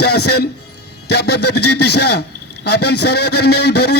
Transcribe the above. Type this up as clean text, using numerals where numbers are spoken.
असेल त्या पद्धतीची दिशा आपण सर्वजण मिळून ठरवू.